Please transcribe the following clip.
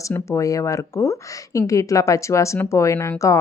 పోయే వరకు. ఇంక ఇట్లా పచ్చివాసన పోయినాక.